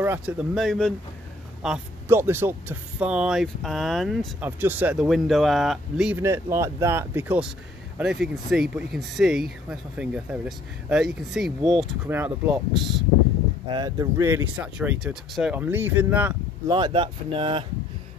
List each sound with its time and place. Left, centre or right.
0.0 s speech: centre
13.7 s speech: centre
16.6 s speech: centre